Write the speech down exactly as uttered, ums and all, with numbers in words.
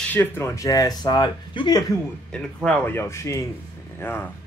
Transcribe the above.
Shifted on Jazz side. You can hear people in the crowd like, yo, she ain't, uh.